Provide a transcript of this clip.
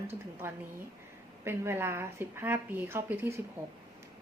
จนถึงตอนนี้ เป็นเวลา 15 ปีเข้าปีที่ 16